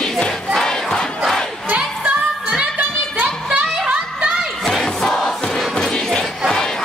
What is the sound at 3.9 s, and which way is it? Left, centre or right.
Music, right.